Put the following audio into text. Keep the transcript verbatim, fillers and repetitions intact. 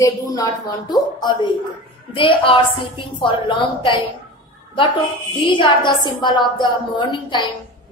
They do not want to awake. They are sleeping for a long time. But these are the symbol of the morning time.